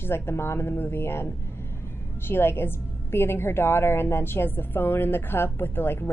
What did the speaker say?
She's like the mom in the movie, and she like is bathing her daughter, and then she has the phone in the cup with the like.